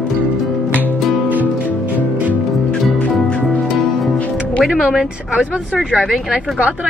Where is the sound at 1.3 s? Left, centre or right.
Right.